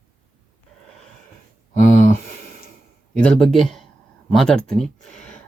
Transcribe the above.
ಇದರ ಬಗ್ಗೆ ಮಾತಾಡ್ತೀನಿ.